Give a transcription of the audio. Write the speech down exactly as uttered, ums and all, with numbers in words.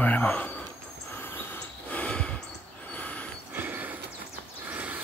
Bueno.